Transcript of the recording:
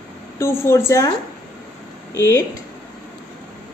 2 4 जा 8।